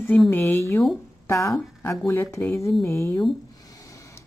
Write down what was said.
E meio, tá? Agulha 3,5.